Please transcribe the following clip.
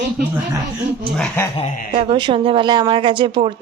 তারপর সন্ধ্যাবেলায় আমার কাছে পড়তে।